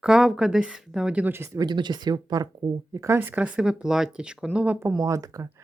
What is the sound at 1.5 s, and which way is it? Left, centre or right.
Speech, right.